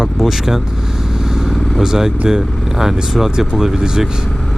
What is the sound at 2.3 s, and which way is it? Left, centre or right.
Speech, centre.